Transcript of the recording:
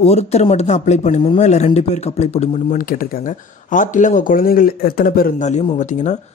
ஒருத்தர் மட்டும் தான் அப்ளை பண்ண முடியுமா இல்லை ரெண்டு பேருக்கு அப்ளை பண்ண முடியுமான்னு கேட்டிருக்காங்க. ஆர்டியில் உங்கள் குழந்தைகள் எத்தனை பேர் இருந்தாலையும் பார்த்தீங்கன்னா.